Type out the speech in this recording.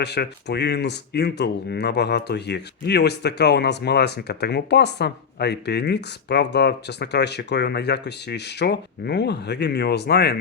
Порівняно з Intel набагато гірше. І ось така у нас малесенька термопаста IPNX. Правда, чесно кажучи, якої вона якості і що, ну, грім його знає.